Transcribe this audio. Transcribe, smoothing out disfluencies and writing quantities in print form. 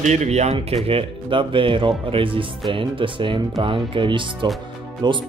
Dirvi anche che è davvero resistente, sembra, anche visto lo